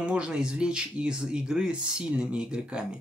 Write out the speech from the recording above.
Можно извлечь из игры с сильными игроками.